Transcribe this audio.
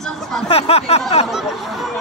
Just participated.